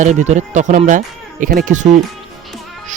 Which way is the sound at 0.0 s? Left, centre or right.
Right.